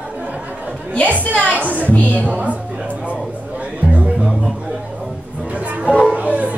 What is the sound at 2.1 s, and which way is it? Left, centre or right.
Speech, right.